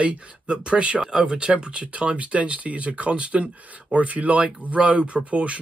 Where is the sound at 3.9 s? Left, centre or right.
Right.